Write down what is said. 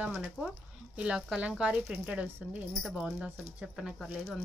మనకు ఇలా కలంకారీ ప్రింటెడ్ వస్తుంది. ఎంత బాగుందో అసలు చెప్పనక్కర్లేదు.